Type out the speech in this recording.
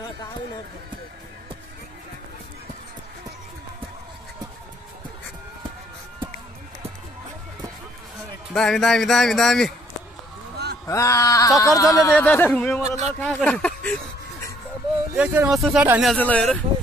दामी दामी दामी दामी। चक्कर चल्यो त यता यता घुम्यो म त। ल कहाँ गयो? एकचोटि म सुसाइड हानिहाल्छु ल हेर।